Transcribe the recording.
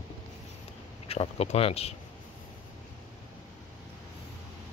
Tropical plants.